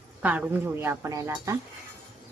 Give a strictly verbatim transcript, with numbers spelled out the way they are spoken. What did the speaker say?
काढून घेऊया आपण याला आता.